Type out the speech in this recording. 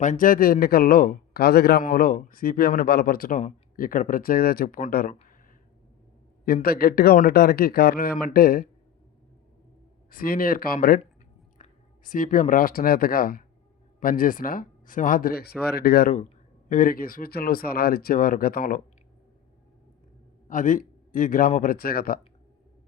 పంచాయతీ ఎన్నికల్లో కాజ గ్రామంలో సిపిఎంని బలపరచడం ఇక్కడ ప్రత్యేకంగా చెప్పుకుంటారు. ఇంత గట్టిగా ఉండటానికి కారణం ఏమంటే senior comrade CPM రాష్ట్ర నేతగా పనిచేసిన సింహాద్రి శివారెడ్డి గారు వీరికి సూచనలు సలహాలు ఇచ్చేవారు గతంలో. అది ఈ గ్రామ ప్రత్యేకత.